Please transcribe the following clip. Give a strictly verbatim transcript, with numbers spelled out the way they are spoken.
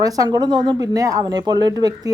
സങ്കടം തോന്നും. പിന്നെ അവനെ പോലുള്ളൊരു വ്യക്തി.